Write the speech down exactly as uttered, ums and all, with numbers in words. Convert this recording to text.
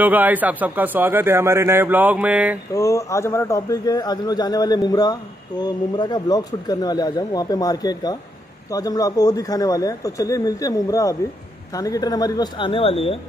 Hello guys, आप सबका स्वागत है हमारे नए ब्लॉग में। तो आज हमारा टॉपिक है, आज हम लोग जाने वाले मुंब्रा। तो मुंब्रा का ब्लॉग शूट करने वाले आज हम वहाँ पे मार्केट का। तो आज हम लोग आपको वो दिखाने वाले हैं। तो चलिए मिलते हैं मुंब्रा। अभी थाने की ट्रेन हमारी बस आने वाली है।